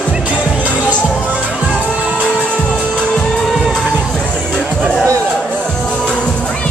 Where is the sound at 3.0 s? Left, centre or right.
Centre.